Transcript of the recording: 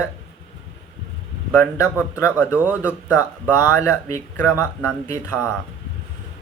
ഭണ്ഡപുത്ര വധോദുക്ത ബാലവിക്രമ Nanditha.